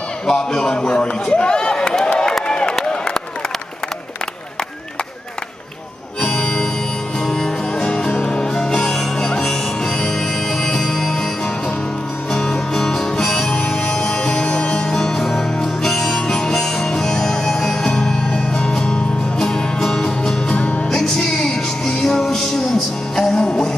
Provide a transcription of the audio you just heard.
Bob Dylan, Where Are You Today? They teach the oceans and the